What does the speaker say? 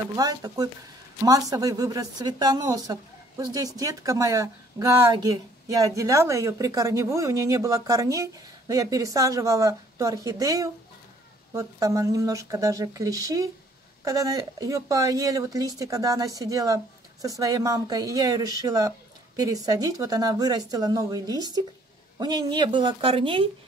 Бывает такой массовый выброс цветоносов. Вот здесь детка моя Гаги. Я отделяла ее прикорневую, у нее не было корней, но я пересаживала ту орхидею. Вот там она немножко даже клещи, когда она ее поели, вот листья, когда она сидела со своей мамкой. И я ее решила пересадить. Вот она вырастила новый листик. У нее не было корней.